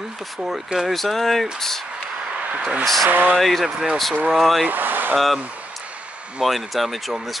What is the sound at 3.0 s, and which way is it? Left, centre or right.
Speech, right.